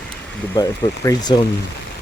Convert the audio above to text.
Dubai Airport Free Zone.